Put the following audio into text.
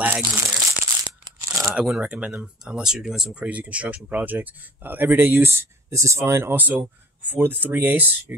Lags in there. I wouldn't recommend them unless you're doing some crazy construction project. Everyday use, this is fine. Also, for the 3/8, you're